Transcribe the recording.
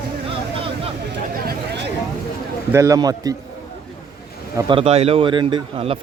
ഇതെല്ലാം മത്തി. അപ്പുറത്ത് അയില ഓരുണ്ട്. നല്ല.